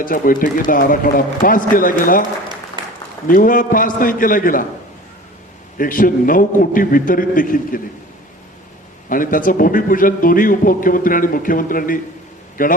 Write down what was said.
बैठकीत आराखडा पास केला गेला. निव्वळ पास नाही केला गेला, 109 कोटी वितरित देखील केले आणि त्याचं भूमिपूजन दोन्ही उपमुख्यमंत्री आणि मुख्यमंत्र्यांनी. गडा.